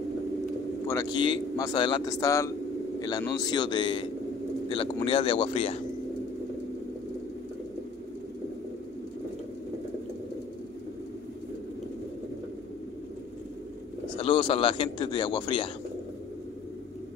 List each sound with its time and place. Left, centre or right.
0.8 s speech: centre
14.1 s speech: left